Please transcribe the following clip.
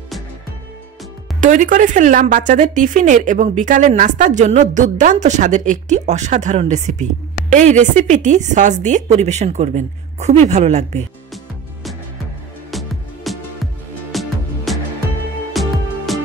তৈরি করে ফেললাম বাচ্চাদের টিফিনের এবং বিকালের নাস্তার জন্য দুর্দান্ত স্বাদের একটি অসাধারণ রেসিপি। এই রেসিপিটি সস দিয়ে পরিবেশন করবেন, খুবই ভালো লাগবে।